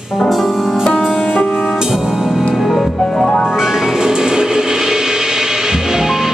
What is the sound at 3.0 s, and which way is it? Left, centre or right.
Music, left.